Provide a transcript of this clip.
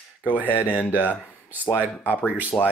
Go ahead and operate your slide.